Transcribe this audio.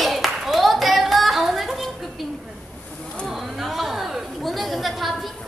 오, 대박. 아, 오늘 핑크 핑크. 오늘 근데 다 핑크.